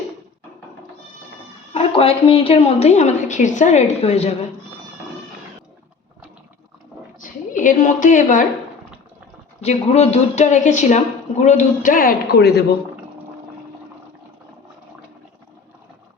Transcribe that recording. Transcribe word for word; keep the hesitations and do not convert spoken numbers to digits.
আর কয়েক মিনিটের মধ্যেই আমাদের খিরসা রেডি হয়ে যাবে। এর মধ্যে এবার যে গুঁড়ো দুধটা রেখেছিলাম, গুঁড়ো দুধটা অ্যাড করে দেব।